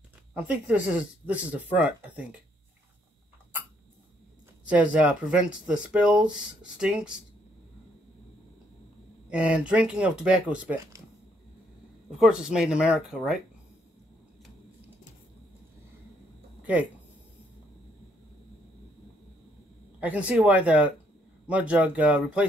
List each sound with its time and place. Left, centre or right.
0.3 s speech: centre
4.6 s speech: centre
9.3 s speech: centre
12.2 s speech: centre
20.0 s speech: centre